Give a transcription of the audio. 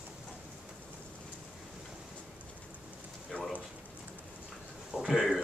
Anyone else? Okay,